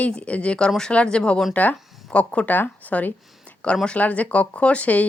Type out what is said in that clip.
এই যে কর্মশালার যে ভবনটা, কক্ষটা, সরি, কর্মশালার যে কক্ষ, সেই